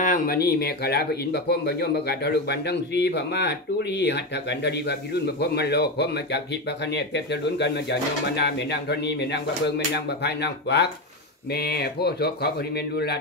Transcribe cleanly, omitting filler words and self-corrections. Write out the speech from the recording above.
งมณีเมขลาพระอินทร์พระพรหมพระยมพระกาศทลุบันทั้งสี่พระมาตุลีหัตถกันดรีพระพิรุณพระพรหมโลกพรหมจากทิศพระคเนศเพชรสลุนกันมาจากโยมนาแม่นางธรณีแม่นางพระเพิงแม่นางพระพายนางฝักแม่โพธิ์ศพขอพระนิเมนดุลา